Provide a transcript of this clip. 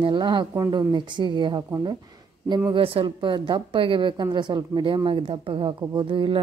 ಎಲ್ಲ ಹಾಕ್ಕೊಂಡು ಮಿಕ್ಸಿಗೆ ಹಾಕ್ಕೊಂಡು ನಿಮಗೆ ಸ್ವಲ್ಪ ದಪ್ಪಾಗಿ ಬೇಕಂದ್ರೆ ಸ್ವಲ್ಪ ಮೀಡಿಯಮ್ ಆಗಿ ದಪ್ಪಾಗಿ ಹಾಕೋಬೋದು, ಇಲ್ಲ.